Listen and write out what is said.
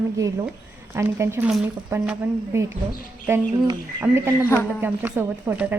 आम्ही गेलो आणि त्यांच्या मम्मी पप्पांना पण भेटलो. आम्ही त्यांना बोललो की आमच्यासोबत फोटो काढा.